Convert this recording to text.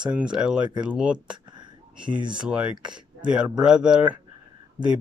I like a lot. He's like their brother. They